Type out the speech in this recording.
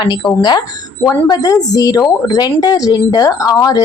பண்ணிக்கோங்க. 90226.